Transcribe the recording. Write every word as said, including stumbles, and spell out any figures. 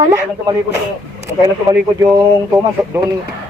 Kailan tumalikod yung, kung kailan tumalikod yung tuman, doon.